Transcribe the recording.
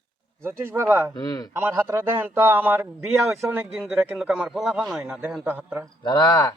জ্যোতিষ বাবা, আমার হাতরা দেখেন তো, আমার বিয়া হয়েছে অনেক দিন ধরে, কিন্তু আমার পোলাপান হয় না, দেখেন তো হাতরা। দাদা।